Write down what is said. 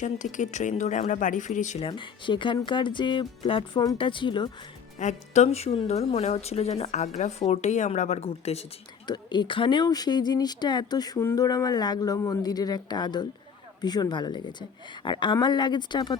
থেকে ট্রেন ধরে আমরা বাড়ি ফিরেছিলাম। সেখানকার যে প্ল্যাটফর্মটা ছিল একদম সুন্দর, মনে হচ্ছিল যেন আগ্রা ফোর্টেই আমরা আবার ঘুরতে এসেছি। তো এখানেও সেই জিনিসটা এত সুন্দর আমার লাগলো, মন্দিরের একটা আদল, ভীষণ ভালো লেগেছে। আর আমার লাগেজটা আপাতত।